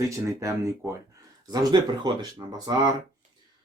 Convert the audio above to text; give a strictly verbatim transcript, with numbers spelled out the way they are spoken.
Насичений темний колір. Завжди приходиш на базар.